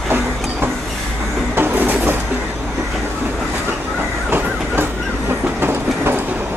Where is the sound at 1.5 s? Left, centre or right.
Right.